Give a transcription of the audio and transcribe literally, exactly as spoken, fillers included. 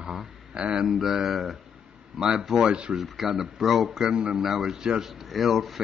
And uh, my voice was kind of broken, and I was just ill.